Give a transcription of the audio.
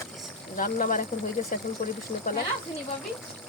রান্না আমার এখন হয়ে গেছে, এখন পরিবেশনের পালা।